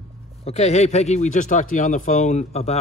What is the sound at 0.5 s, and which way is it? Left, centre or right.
Speech, left.